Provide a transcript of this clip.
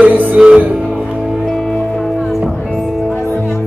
Places.